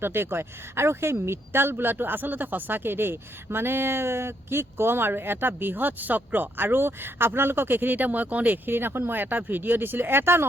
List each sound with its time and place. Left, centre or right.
0.0 s speech: right